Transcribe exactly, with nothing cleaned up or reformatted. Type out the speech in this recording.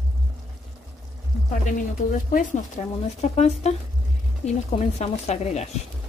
Un par de minutos después nos traemos nuestra pasta y la comenzamos a agregar.